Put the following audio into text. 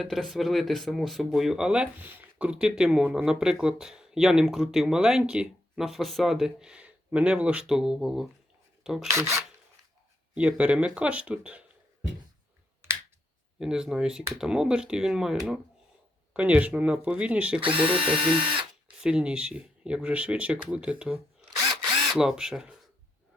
Треба сверлити, само собою, але крутити можна. Наприклад, я ним крутив маленькі на фасади, мене влаштовувало. Так що є перемикач тут. Я не знаю, скільки там обертів він має. Ну, звісно, на повільніших оборотах він сильніший. Як вже швидше крути, то слабше.